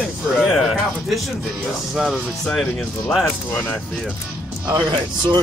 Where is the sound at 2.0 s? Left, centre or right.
Centre.